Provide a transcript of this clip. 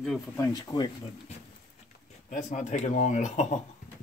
Go for things quick, but that's not taking long at all.